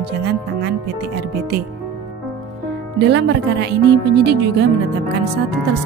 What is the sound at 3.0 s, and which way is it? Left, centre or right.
Speech, right.